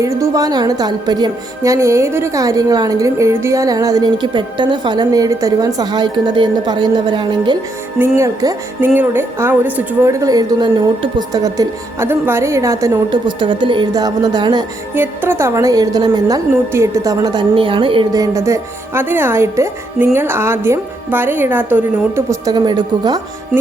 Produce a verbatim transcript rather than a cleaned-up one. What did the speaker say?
എഴുതുവാനാണ് താല്പര്യം, ഞാൻ ഏതൊരു കാര്യങ്ങളാണെങ്കിലും എഴുതിയാലാണ് അതിനെനിക്ക് പെട്ടെന്ന് ഫലം നേടിത്തരുവാൻ സഹായിക്കുന്നത് എന്ന് പറയുന്നവരാണെങ്കിൽ നിങ്ങൾക്ക് നിങ്ങളുടെ ആ ഒരു സ്വിച്ച് വേർഡുകൾ എഴുതുന്ന നോട്ട് പുസ്തകത്തിൽ, അതും വരയിടാത്ത നോട്ട് പുസ്തകത്തിൽ എഴുതാവുന്നതാണ്. എത്ര തവണ എഴുതണമെന്നാൽ നൂറ്റിയെട്ട് തവണ തന്നെയാണ് എഴുതേണ്ടത്. അതിനായിട്ട് നിങ്ങൾ ആദ്യം വരയിടാത്ത ഒരു നോട്ട് പുസ്തകം എടുക്കുക.